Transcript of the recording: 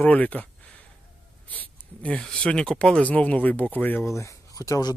Ролика. І сьогодні копали, знов новий бок виявили. Хоча вже.